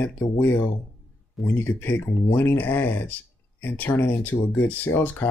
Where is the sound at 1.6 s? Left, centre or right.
Left.